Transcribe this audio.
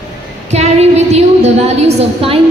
Carry with you the values of kindness.